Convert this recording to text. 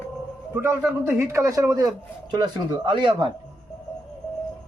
টোটালটা কিন্তু হিট কালেকশনের মধ্যে চলে আসছে কিন্তু আলিয়া ভাট।